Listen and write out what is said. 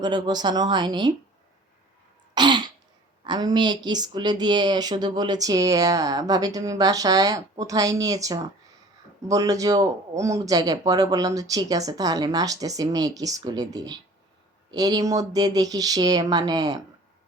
করে গোছানো হয়নি। আমি মেয়েকে স্কুলে দিয়ে শুধু বলেছি, ভাবি তুমি বাসায় কোথায় নিয়েছ? বললো যে অমুক জায়গায়। পরে বললাম যে ঠিক আছে, তাহলে আমি আসতেছি মেয়েকে স্কুলে দিয়ে। এরই মধ্যে দেখি সে মানে।